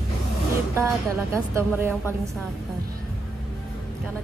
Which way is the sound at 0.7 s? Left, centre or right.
Centre.